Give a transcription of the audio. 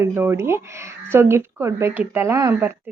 ನೋಡಿ. So gift ಕೊಡಬೇಕಿತ್ತಲ್ಲ.